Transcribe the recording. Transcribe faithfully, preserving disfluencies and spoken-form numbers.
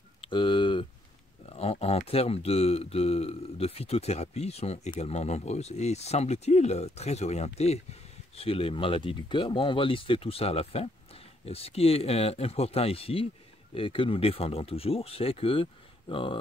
Euh, en, en termes de, de, de phytothérapie, sont également nombreuses et semble-t-il très orientées sur les maladies du cœur. Bon, on va lister tout ça à la fin. Et ce qui est euh, important ici, et que nous défendons toujours, c'est que euh,